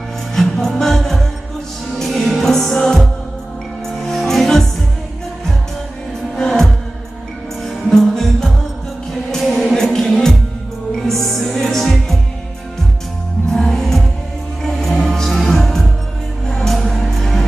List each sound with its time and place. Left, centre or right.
0.3 s music: centre
6.3 s music: centre
7.9 s music: centre
13.5 s music: centre